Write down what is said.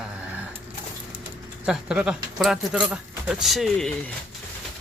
자, 들어가. 보라한테 들어가. 그렇지.